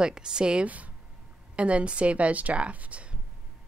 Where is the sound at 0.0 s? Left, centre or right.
Centre.